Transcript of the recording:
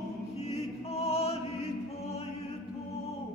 光たゆと。